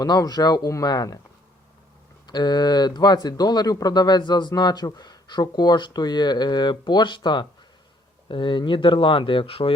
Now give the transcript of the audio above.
Вона вже у мене. 20 доларів продавець зазначив, що коштує пошта Нідерланди, якщо